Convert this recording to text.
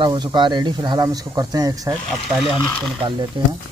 हो चुका है रेडी। फिलहाल हम इसको करते हैं एक साइड। अब पहले हम इसको निकाल लेते हैं।